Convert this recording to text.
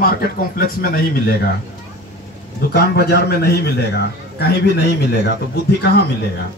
Market complex में नहीं मिलेगा, दुकान बाजार में नहीं मिलेगा, कहीं भी नहीं मिलेगा, तो बुद्धि कहाँ मिलेगा?